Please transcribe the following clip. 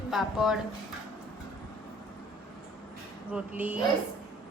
પાપડ, રોટલી.